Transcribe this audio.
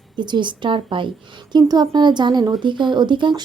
কিছু স্টার পাই। কিন্তু আপনারা জানেন, অধিকাংশ।